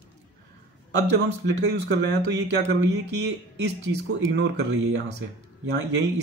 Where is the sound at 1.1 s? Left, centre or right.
Right.